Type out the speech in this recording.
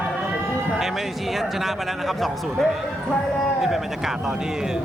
MIT ชนะไปแล้วนะครับ 2-0 ตรงนี้ นี่เป็นบรรยากาศตอนที่